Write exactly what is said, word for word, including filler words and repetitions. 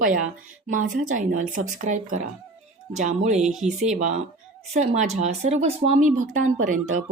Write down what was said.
कृपया माझा channel subscribe करा, ज्यामुळे ही सेवा स माझ्या सर्व स्वामी भक्तांपर्यंत.